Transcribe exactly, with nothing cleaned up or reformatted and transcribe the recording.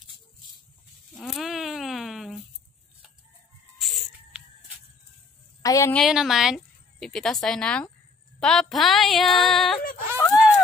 Mm. Ayan, ngayon naman, pipitas tayo ng papaya.